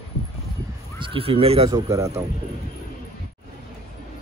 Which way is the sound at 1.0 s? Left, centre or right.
Centre.